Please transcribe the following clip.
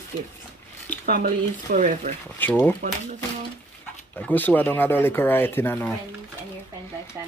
Gifts. Family is forever. True. What am I saying? Like we see what don't have the liquor writing and now. Friends and your friends like family.